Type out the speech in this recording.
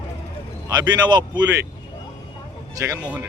Abhinava Phule Jaganmohan Reddy.